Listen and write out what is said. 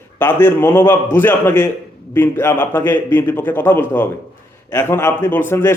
তাদের মনোভাব বুঝে আপনাকে বিএনপির পক্ষে কথা বলতে হবে। এখন আপনি বলছেন যে